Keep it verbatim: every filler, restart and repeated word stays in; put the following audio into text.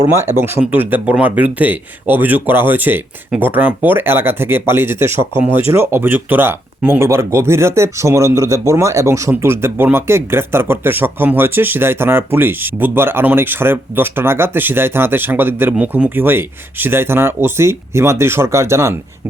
দেববর্মা এবং সন্তোষ দেববর্মার বিরুদ্ধে অভিযোগ করা হয়েছে। ঘটনার পর এলাকা থেকে পালিয়ে যেতে সক্ষম হয়েছিল অভিযুক্তরা। মঙ্গলবার গভীর রাতে সমরেন্দ্র দেববর্মা এবং সন্তোষ দেববর্মাকে গ্রেফতার করতে সক্ষম হয়েছে সিধাই থানার পুলিশ। বুধবার আনুমানিক সাড়ে দশটা নাগাদ সিধাই থানাতে সাংবাদিকদের মুখোমুখি হয়ে সিধাই থানার ওসি হিমাদ্রি সরকার জানান।